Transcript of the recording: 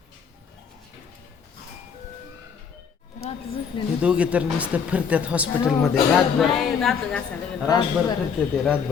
हे दोघे तर नुसतं फिरतात हॉस्पिटलमध्ये रातभर, रातभर फिरते ते रातभर.